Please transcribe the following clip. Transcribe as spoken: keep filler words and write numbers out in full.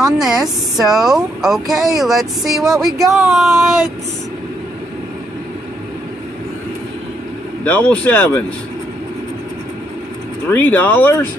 On this, so, okay, let's see what we got. Double sevens. Three dollars?